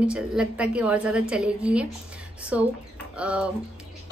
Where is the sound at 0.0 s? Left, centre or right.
Centre.